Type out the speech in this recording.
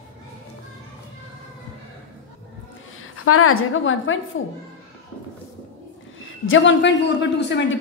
हमारा आ जाएगा 1.4। जब 1.4 पर 2 से मल्टीप्लाई।